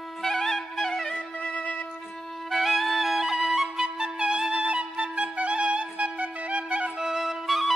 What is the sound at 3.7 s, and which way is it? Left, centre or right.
Flute, centre.